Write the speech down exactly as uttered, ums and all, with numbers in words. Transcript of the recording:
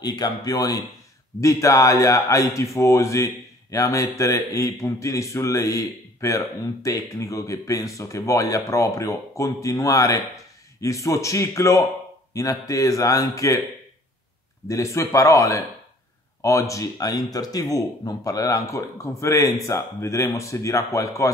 I campioni d'Italia ai tifosi e a mettere i puntini sulle i per un tecnico che penso che voglia proprio continuare il suo ciclo, in attesa anche delle sue parole oggi a Inter tivù. Non parlerà ancora in conferenza, vedremo se dirà qualcosa.